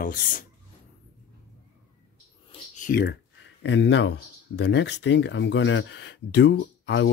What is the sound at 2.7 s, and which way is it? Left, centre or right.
Speech, left.